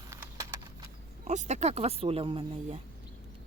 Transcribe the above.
Ось така квасоля в мене є.